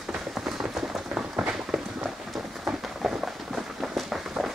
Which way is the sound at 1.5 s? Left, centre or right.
Centre.